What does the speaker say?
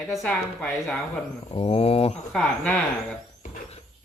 ตาสร้างไปสามคน โอ้ เอาขาดหน้ากัน